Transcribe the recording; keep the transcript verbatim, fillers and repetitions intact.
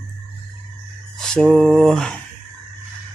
So.